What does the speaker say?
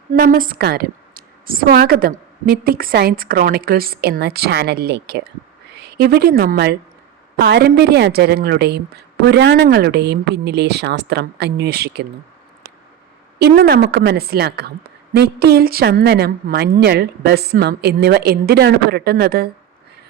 നമസ്കാരം, സ്വാഗതം mythic science chronicles എന്ന ചാനലിലേക്ക്. ഇവിടെ നമ്മൾ പാരമ്പര്യ ആചാരങ്ങളുടെയും പുരാണങ്ങളുടെയും പിന്നിലെ ശാസ്ത്രം അന്വേഷിക്കുന്നു. ഇന്ന് നമുക്ക് മനസ്സിലാക്കാം, നെറ്റിയിൽ ചന്ദനം, മഞ്ഞൾ, ഭസ്മം എന്നിവ എന്തിനാണ് പുരട്ടുന്നത്?